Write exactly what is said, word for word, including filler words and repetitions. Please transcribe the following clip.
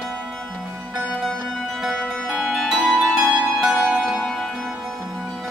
(no speech)